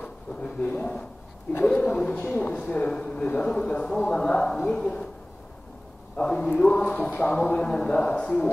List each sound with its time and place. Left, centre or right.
0.0 s a sound: left
1.6 s speech: left
6.1 s speech: centre